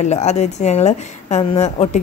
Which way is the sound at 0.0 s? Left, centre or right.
Left.